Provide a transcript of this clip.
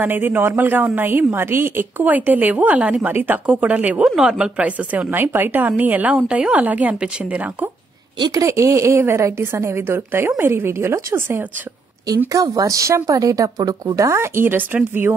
అనేది నార్మల్ గా ఉన్నాయి, మరీ ఎక్కువ అయితే లేవు, అలానే మరీ తక్కువ కూడా లేవు, నార్మల్ ప్రైసెస్ ఉన్నాయి. బయట అన్ని ఎలా ఉంటాయో అలాగే అనిపించింది నాకు. ఇక్కడ ఏ ఏ వెరైటీస్ అనేవి దొరుకుతాయో మీరు ఈ వీడియోలో చూసేయొచ్చు. ఇంకా వర్షం పడేటప్పుడు కూడా ఈ రెస్టారెంట్ వ్యూ